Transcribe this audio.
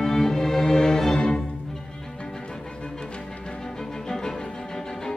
(no speech)